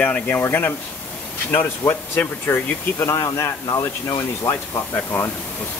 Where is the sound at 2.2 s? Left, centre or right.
Left.